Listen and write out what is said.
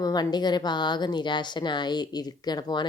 വണ്ടി കയറിയപ്പോൾ ആകെ നിരാശനായി ഇരിക്കുകയാണ്. അപ്പോൾ ഓൻ.